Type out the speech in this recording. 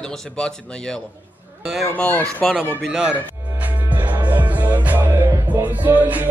Idemo se bacit na jelo. Evo malo španamo biljar.